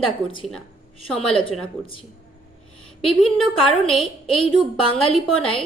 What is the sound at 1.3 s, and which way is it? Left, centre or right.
Speech, left.